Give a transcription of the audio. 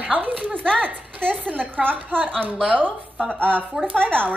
How easy was that? This in the crock pot on low, 4 to 5 hours.